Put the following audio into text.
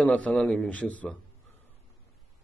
Национальные меньшинства.